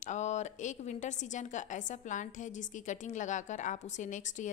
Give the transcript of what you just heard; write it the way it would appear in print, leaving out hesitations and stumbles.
और एक winter season का ऐसा प्लांट है जिसकी कटिंग लगाकर आप उसे नेक्स्ट ईयर।